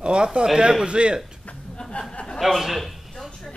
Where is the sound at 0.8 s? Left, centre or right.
Right.